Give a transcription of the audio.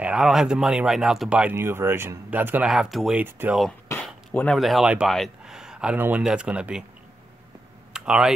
And I don't have the money right now to buy the new version. That's gonna have to wait till whenever the hell I buy it. I don't know when that's gonna be. Alright.